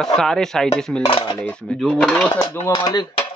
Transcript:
सारे साइजेस मिलने वाले हैं इसमें। जो बोलेगा सर दूंगा मालिक।